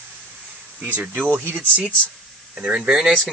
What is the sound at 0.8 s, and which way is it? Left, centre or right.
Speech, right.